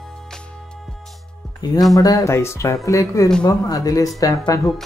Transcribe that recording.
ഇനി നമ്മുടെ ടൈ സ്ട്രാപ്പിലേക്ക് വരുമ്പം അതിൽ snap and hook.